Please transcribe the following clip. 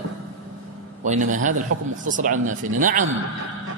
وإنما هذا الحكم مقتصر على النافلة. نعم.